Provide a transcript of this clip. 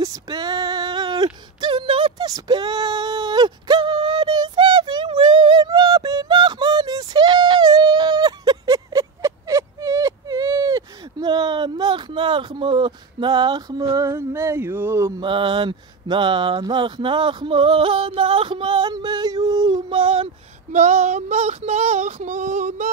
Despair, do not despair. God is everywhere and Rabbi Nachman is here. Na, nach, Nachman, Nachman meyuman. Na, nach, Nachman, Nachman meyuman. Na, nach, Nachman.